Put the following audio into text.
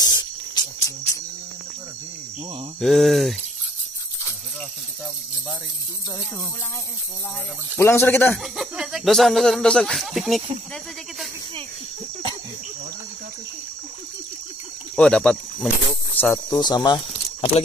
Wah. Nah, sudah langsung kita nyebarin. Sudah itu. Pulang aja, pulang aja. Pulang sudah kita. Dosa, dosa, dosa piknik. Udah saja kita piknik. Oh, dapat mencuk satu sama apa lagi?